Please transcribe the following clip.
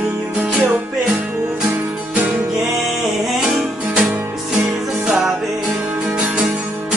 O que eu perco, ninguém precisa saber.